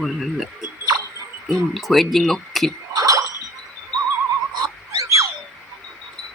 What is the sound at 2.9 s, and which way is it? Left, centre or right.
Gargling, right.